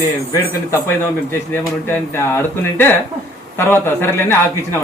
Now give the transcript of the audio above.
వేడుకని తప్పైందో మేము చేసింది ఏమైనా ఉంటే అని అడుక్కుని ఉంటే తర్వాత సరేలేని ఆకు ఇచ్చిన.